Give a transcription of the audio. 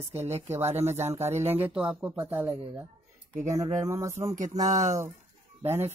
इसके लेख के बारे में जानकारी लेंगे तो आपको पता लगेगा कि गैनोडर्मा मशरूम कितना बेनिफिट।